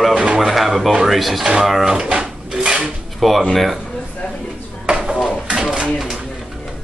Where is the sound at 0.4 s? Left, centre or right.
Centre.